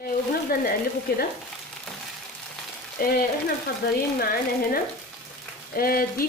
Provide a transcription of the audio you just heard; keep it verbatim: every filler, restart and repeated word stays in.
وبنفضل نقلبه كده. إحنا محضرين معانا هنا دي.